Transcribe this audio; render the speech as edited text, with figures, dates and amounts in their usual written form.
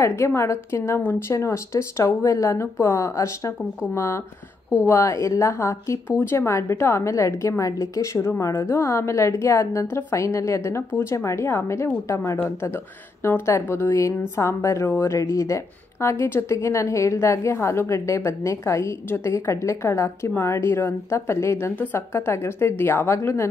ಅಡುಗೆ ಮಾಡೋದಕ್ಕಿಂತ ಮುಂಚೆನೂ ಅಷ್ಟೇ ಸ್ಟವ್ ಎಲ್ಲನೂ ಅರಿಶಿನ ಕುಂಕುಮ ಹೂವು ಎಲ್ಲ ಹಾಕಿ ಪೂಜೆ ಮಾಡಿಬಿಟ್ಟು ಆಮೇಲೆ ಅಡುಗೆ ಮಾಡಲಿಕ್ಕೆ ಶುರು ಮಾಡೋದು. ಆಮೇಲೆ ಅಡುಗೆ ಆದ ನಂತರ ಫೈನಲಿ ಅದನ್ನು ಪೂಜೆ ಮಾಡಿ ಆಮೇಲೆ ಊಟ ಮಾಡುವಂಥದ್ದು. ನೋಡ್ತಾ ಇರ್ಬೋದು ಏನು ಸಾಂಬಾರು ರೆಡಿ ಇದೆ. ಹಾಗೆ ಜೊತೆಗೆ ನಾನು ಹೇಳ್ದಾಗೆ ಆಲೂಗಡ್ಡೆ, ಬದನೆಕಾಯಿ ಜೊತೆಗೆ ಕಡಲೆಕಾಳು ಹಾಕಿ ಮಾಡಿರೋಂಥ ಪಲ್ಯ ಇದಂತೂ ಸಖತ್ತಾಗಿರುತ್ತೆ. ಇದು ಯಾವಾಗಲೂ ನಾನು.